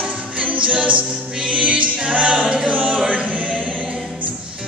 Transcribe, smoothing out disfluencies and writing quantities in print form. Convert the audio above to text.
And just reach out your hands.